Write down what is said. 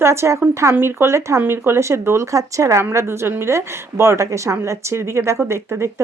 আছে এখন ঠাম্মির কোলে সে দোল খাচ্ছে, আর আমরা দুজন মিলে বড়টাকে সামলাচ্ছি। এদিকে দেখো দেখতে দেখতে।